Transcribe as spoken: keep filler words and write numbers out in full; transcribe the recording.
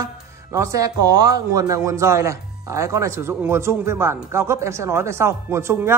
Nó sẽ có nguồn là nguồn rời này. Đấy, con này sử dụng nguồn xung phiên bản cao cấp em sẽ nói về sau, nguồn xung nhá.